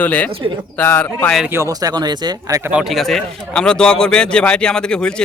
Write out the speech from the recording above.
হলে তার পায়ের কি অবস্থা এখন হয়েছে, আর একটা পাও ঠিক আছে। আমরা দোয়া করবেন যে ভাইটি আমাদেরকে হুইল।